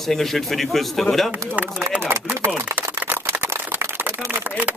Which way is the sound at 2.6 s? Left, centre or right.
Right.